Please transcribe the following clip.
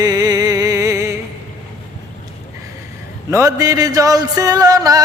নদীর জল ছিল না।